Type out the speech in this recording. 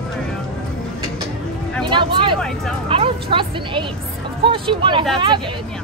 You know what? I don't. I don't trust an ace. Of course you want to have it. Yeah.